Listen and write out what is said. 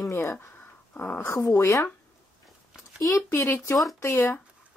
Хвои и перетертые.